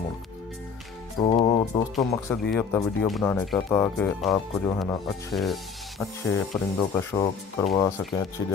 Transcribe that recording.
मुल्क। तो दोस्तों मकसद ये होता है वीडियो बनाने का ताकि आपको जो है ना अच्छे अच्छे परिंदों का शौक़ करवा सकें, अच्छी।